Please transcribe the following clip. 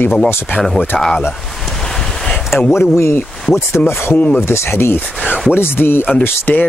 Of Allah subhanahu wa ta'ala. And what's the mafhum of this hadith? What is the understanding?